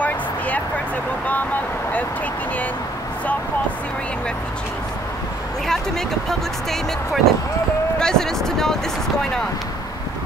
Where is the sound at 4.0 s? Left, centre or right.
Centre.